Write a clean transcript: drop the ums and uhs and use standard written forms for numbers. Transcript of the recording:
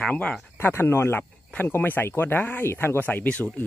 ถามว่าถ้าท่านนอนหลับท่านก็ไม่ใส่ก็ได้ ท่านก็ใส่ไปสูตรอื่น